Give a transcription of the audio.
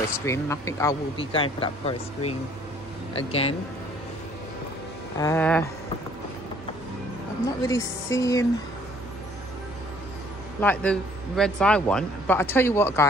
Forest green, and I think I will be going for that forest green again. I'm not really seeing like the reds I want, but I tell you what, guys.